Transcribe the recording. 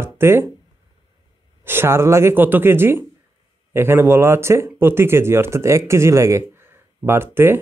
বাড়তে সার লাগে কত কেজি? এখানে বলা আছে প্রতি কেজি, অর্থাৎ 1 কেজি লাগে। বাড়তে।